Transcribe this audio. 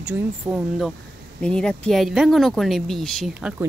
Giù in fondo, venire a piedi, vengono con le bici, alcuni.